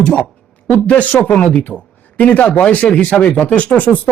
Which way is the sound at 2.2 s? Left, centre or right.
Left.